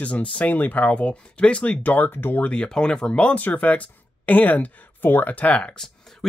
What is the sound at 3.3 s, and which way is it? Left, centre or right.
Speech, left.